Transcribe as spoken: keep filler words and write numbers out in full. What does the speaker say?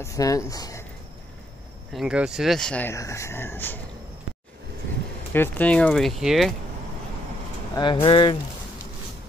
Fence and go to this side of the fence. Good thing over here, I heard.